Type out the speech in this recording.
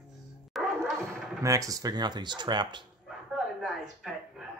Max is figuring out that he's trapped. What a nice pet you have.